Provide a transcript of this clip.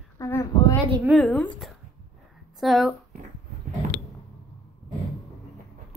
And I'm already moved. So.